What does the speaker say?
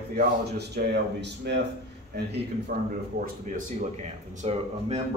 Ichthyologist J.L.B. Smith, and he confirmed it, of course, to be a coelacanth. And so a member